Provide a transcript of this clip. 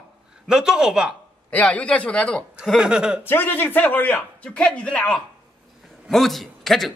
能做好吧？哎呀，有点小难度。今天这个菜花鱼啊，就看你的了啊。没问题，开整。